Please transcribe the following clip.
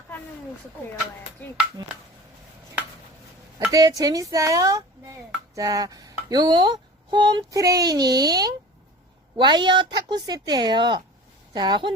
하는 모습 그려봐야지. 어때요? 재밌어요? 네. 자, 요거 홈 트레이닝 와이어 타코 세트예요. 자,